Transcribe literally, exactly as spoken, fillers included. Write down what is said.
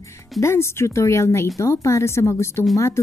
Dance tutorial na ito para sa magustong matuto.